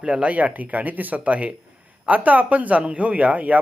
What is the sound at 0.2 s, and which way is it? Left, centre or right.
Speech, right.